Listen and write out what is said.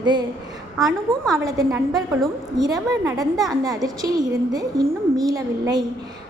அனுவும் அவளது நண்பர்களும் இரவு நடந்த அந்த அதிர்ச்சியில் இருந்து இன்னும் மீளவில்லை.